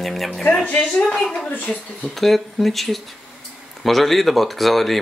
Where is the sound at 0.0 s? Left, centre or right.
Centre.